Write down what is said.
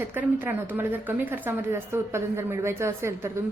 शेतकरी मित्रांनो, तुम्हाला जर कमी खर्चामध्ये जास्त उत्पादन जर मिळवायचं असेल तर तुम्ही